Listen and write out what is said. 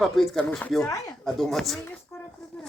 Попытка, ну успел одуматься. Ми її скоро приберемо.